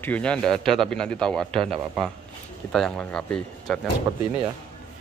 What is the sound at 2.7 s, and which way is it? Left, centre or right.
A man's voice, centre.